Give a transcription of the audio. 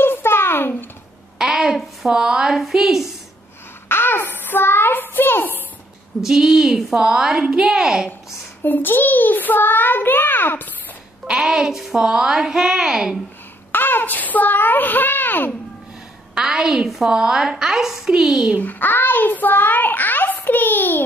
Elephant. F for fish. F for fish. G for grapes. G for grapes. H for hen. H for hen. I for ice cream. I for ice cream.